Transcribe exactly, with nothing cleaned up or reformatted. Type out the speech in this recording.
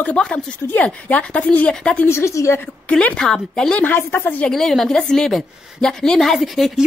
Gebraucht haben zu studieren, ja, dass sie nicht, dass sie nicht richtig äh, gelebt haben. Ja, Leben heißt das, was ich ja gelebt habe, das ist Leben. Ja, Leben heißt, äh,